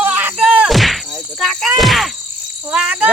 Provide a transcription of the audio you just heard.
વાગ કાકા, વાગ.